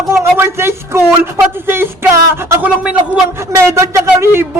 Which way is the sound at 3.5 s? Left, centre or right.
Right.